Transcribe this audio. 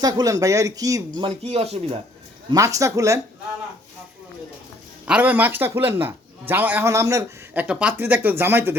খুলেন ভাই, আর কি মানে কি অসুবিধা? মাস্কটা খুলেন। আরে ভাই মাস্কটা খুলেন না। জামা এখন আপনার একটা পাত্রী দেখতে জামাই তো।